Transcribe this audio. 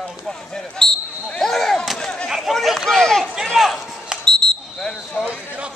Hit him! Hit him! On your feet! Get up! Better, Cody. Get up.